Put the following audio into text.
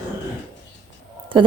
তো।